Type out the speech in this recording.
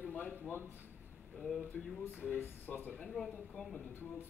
You might want to use is source.android.com and the tools.